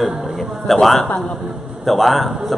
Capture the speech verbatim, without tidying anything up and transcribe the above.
หนึ่งอะไรเงี้ยแต่ว่า แต่ว่า